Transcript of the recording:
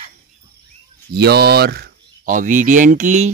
Your obediently.